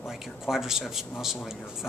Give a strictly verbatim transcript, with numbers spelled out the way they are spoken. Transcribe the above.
like your quadriceps muscle in your thigh.